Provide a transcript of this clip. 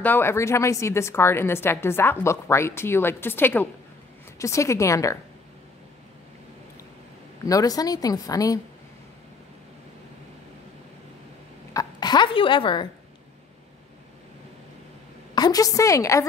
Though, every time I see this card in this deck, does that look right to you? Like, just take a gander. Notice anything funny? Have you ever? I'm just saying, every